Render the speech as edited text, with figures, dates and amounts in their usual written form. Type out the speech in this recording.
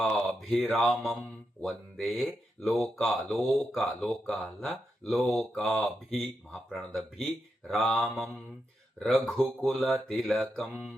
ಲೋಕಾಭಿರಾಮಂ ವಂದೇ ಲೋಕ ಲೋಕ ಲೋಕ ಅಲ್ಲ, ಲೋಕಾಭಿ ಮಹಾಪ್ರಾಣದ ಭಿ ರಾಮಂ ರಘುಕುಲ ತಿಲಕಂ.